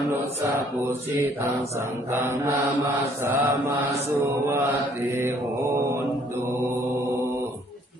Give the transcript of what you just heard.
Manussapūjitaṃ saṅghaṃ namassāma suvatthi hotu.